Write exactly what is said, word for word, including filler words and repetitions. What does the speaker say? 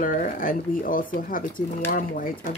And we also have it in warm white.